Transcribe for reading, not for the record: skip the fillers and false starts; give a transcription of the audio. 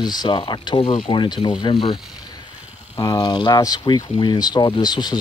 Is October going into November. Last week when we installed this, this was